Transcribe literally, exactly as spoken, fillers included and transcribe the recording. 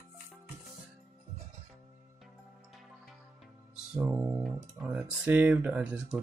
So uh, that's saved. I'll just go